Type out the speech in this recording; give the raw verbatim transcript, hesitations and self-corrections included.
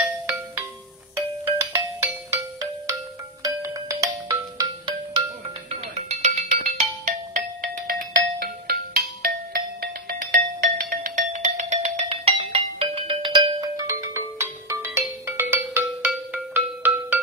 (no speech)